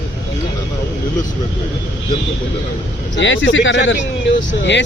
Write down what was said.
ಇದನ್ನ ನಾವು ನಿಲ್ಲಿಸಬೇಕು. ಜನರ ಮುಂದೆ ನಾವು AICC ಕಾರ್ಯದರ್ಶಿ. ನ್ಯೂಸ್.